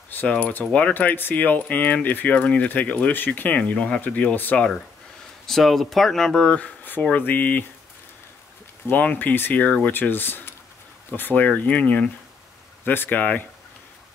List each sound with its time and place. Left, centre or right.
0.1 s speech: centre
5.5 s speech: centre; by 7.6 s left
8.8 s speech: left